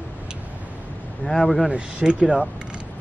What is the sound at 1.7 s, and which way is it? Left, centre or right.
Speech, centre.